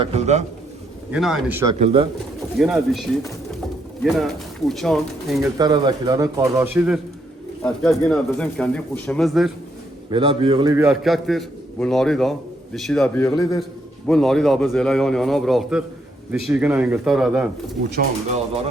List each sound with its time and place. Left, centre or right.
0.0 s a man's voice: right
1.1 s speech: centre
1.8 s a man's voice: right
2.6 s speech: centre
5.5 s a man's voice: centre
10.1 s a man's voice: right
10.8 s speech: centre
13.3 s a man's voice: centre
14.1 s speech: centre